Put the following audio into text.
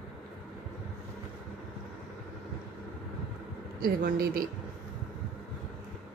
ఇదిగోండి ఇది.